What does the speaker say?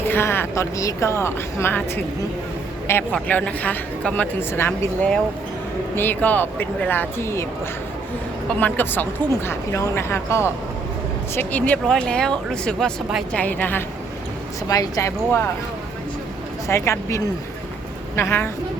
ค่ะ ตอนนี้ก็มาถึง airport แล้วนะคะ ก็มาถึงสนามบินแล้ว นี่ก็เป็นเวลาที่ ประมาณเกือบ2 ทุ่มค่ะ พี่น้องนะคะ ก็ เช็คอินเรียบร้อยแล้ว รู้สึกว่าสบายใจนะคะ สบายใจเพราะว่า สายการบิน นะคะ